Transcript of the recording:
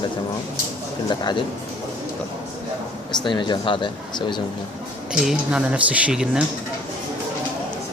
تمام، كلك عدل. طيب اعطيني مجال هذا، سوي zoom هنا. اي هنا نفس الشيء قلنا.